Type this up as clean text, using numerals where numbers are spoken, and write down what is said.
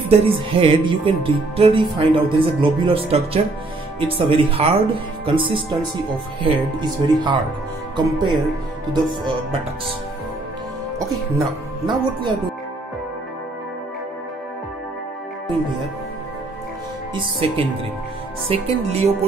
There is head, you can literally find out there is a globular structure. It's a very hard consistency of head is very hard compared to the buttocks. Okay, now what we are doing here is second grip. Second Leopold.